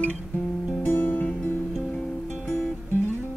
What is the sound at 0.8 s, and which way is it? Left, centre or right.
Music, left.